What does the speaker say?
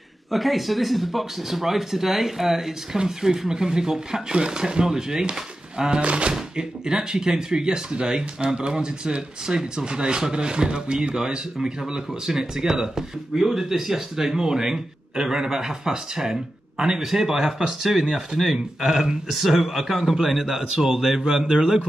Okay, so this is the box that's arrived today. It's come through from a company called Patchwork Technology. It actually came through yesterday, but I wanted to save it till today so I could open it up with you guys and we could have a look at what's in it together. We ordered this yesterday morning at around about 10:30, and it was here by 2:30 in the afternoon. So I can't complain at that at all. They're a local